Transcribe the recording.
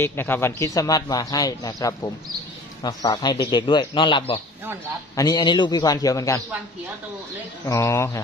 นะครับ วันคริสต์มาสมาให้นะครับผม มาฝากให้เด็กๆด้วย นอนหลับบ่ นอนหลับ อันนี้ลูกพี่ควานเขียวเหมือนกัน ควานเขียวตัวเล็ก อ๋อ